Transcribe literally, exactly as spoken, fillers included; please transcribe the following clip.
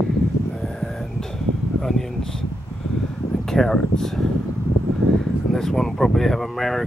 And onions and carrots. And this one will probably have a marigold.